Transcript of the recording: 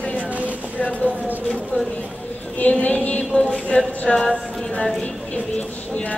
Сину і Святому Духові, і нині, і повсякчас, і на віки вічні.